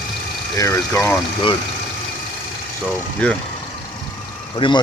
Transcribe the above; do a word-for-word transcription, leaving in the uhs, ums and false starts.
Air is gone. Good. So yeah, pretty much.